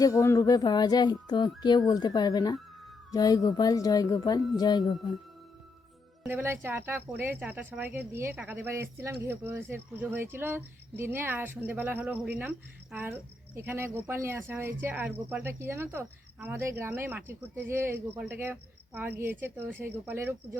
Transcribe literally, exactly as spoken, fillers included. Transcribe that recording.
যে কোন রূপে পাওয়া যায় তো কেউ বলতে পারবে না। জয় গোপাল, জয় গোপাল, জয় গোপাল। সন্ধ্যেবেলায় চাটা করে চাটা সবাইকে দিয়ে কাকাদের বাড়ি এসেছিলাম। গৃহপ্রবেশের পুজো হয়েছিল দিনে, আর সন্ধেবেলা হলো হরিনাম। আর এখানে গোপাল নিয়ে আসা হয়েছে। আর গোপালটা কি জানো তো, আমাদের গ্রামে মাটি খুঁড়তে যেয়ে এই গোপালটাকে পাওয়া গিয়েছে, তো সেই গোপালেরও পুজো।